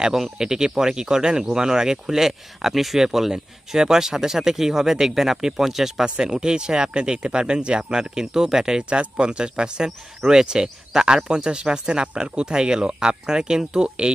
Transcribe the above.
এবং এটিকে পরে কি করলেন, ঘুমানোর আগে খুলে আপনি শুয়ে পড়লেন। শুয়ে পড়ার সাথে সাথে কী হবে দেখবেন আপনি 50% উঠেই আপনি দেখতে পারবেন যে আপনার কিন্তু ব্যাটারি চার্জ 50% রয়েছে। তা আর 50% আপনার কোথায় গেল? আপনারা কিন্তু এই